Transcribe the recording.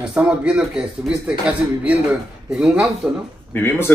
Estamos viendo que estuviste casi viviendo en un auto, ¿no? Vivimos.